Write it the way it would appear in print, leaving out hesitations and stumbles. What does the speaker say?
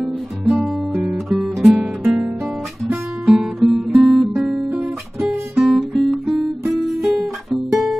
(no speech)